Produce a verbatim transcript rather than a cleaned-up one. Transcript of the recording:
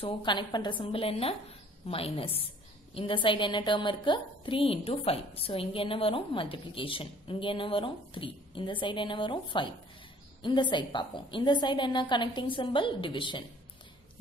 So connect பண்ற simple என்ன? Minus. இந்த சைடு என்ன டேர்ம் இருக்கு? Three into five. So இங்க என்ன வரும்? மல்டிப்ளிகேஷன். இங்க என்ன வரும்? த்ரீ. இந்த சைடு என்ன வரும்? ஃபைவ். இந்த சைடு பார்ப்போம். இந்த சைடு என்ன connecting simple? Division.